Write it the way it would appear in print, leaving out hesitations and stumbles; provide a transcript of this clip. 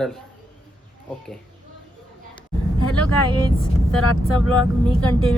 Okay. Hello guys, तर आजचा blog मी continue.